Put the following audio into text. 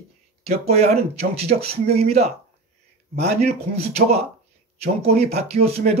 겪어야 하는 정치적 숙명입니다. 만일 공수처가 정권이 바뀌었음에도